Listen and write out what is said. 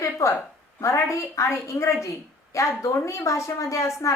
Paper Marathi आणि इंग्रजी या दोन्ही भाषेमध्ये असणार.